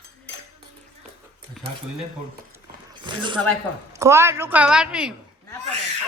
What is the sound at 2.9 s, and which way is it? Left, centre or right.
A woman's voice, centre.